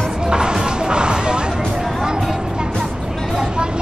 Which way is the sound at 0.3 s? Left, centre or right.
Right.